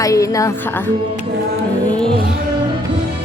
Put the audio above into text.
นะคะ นี่